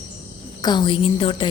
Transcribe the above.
കവുങ്ങിൻ തോട്ടം.